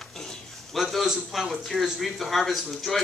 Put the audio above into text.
Let those who plant with tears reap the harvest with joy.